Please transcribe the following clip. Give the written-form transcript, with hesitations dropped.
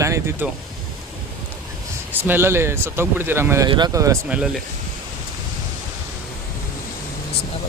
Plan ಇದ್ದಿತ್ತು. ಸ್ಮೆಲ್ಲಲ್ಲಿ ಸತ್ತೋಗ್ಬಿಡ್ತೀರ ಆಮೇಲೆ, ಇರೋಕ್ಕಾಗಲ್ಲ ಸ್ಮೆಲ್ಲಲ್ಲಿ.